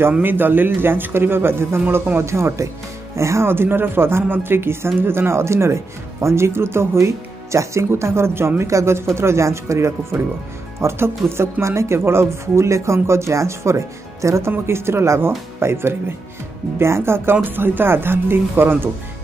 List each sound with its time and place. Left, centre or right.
0.2 s speech: right